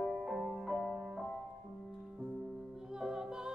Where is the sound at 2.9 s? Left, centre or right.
Centre.